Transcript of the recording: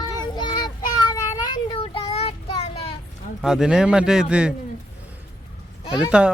അതിന് മറ്റേ ഇത് അത്.